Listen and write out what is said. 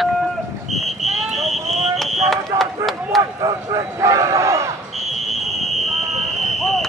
Canada, 3, 1, 2, 3, Canada!